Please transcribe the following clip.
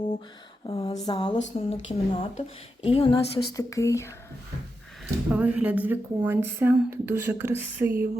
Залу, основну кімнату. І у нас ось такий вигляд з віконця, дуже красиво.